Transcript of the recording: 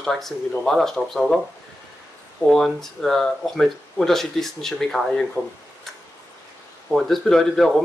Stark sind wie ein normaler Staubsauger und auch mit unterschiedlichsten Chemikalien kommen. Und das bedeutet wiederum,